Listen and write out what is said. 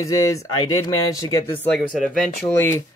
Is I did manage to get this LEGO set eventually.